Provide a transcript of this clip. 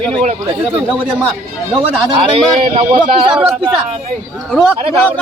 90 मार, 90,000 रुपये मार. रोख पिसा, रोख पिसा, रोख रोख.